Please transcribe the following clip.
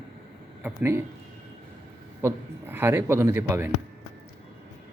আপনি হারে পদোন্নতি পাবেন।